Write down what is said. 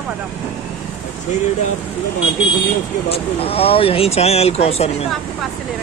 सही रेट है, आप पूरा मार्केट घूमिए उसके बाद। आओ यहीं चाहे अल कौसर में। आपके पास से ले।